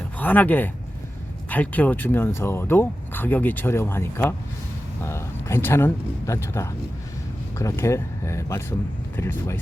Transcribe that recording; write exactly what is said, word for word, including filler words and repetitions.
환하게 밝혀주면서도 가격이 저렴하니까 어, 괜찮은 난초다, 그렇게 말씀드릴 수가 있습니다.